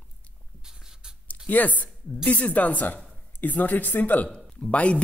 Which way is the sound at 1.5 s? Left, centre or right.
Left.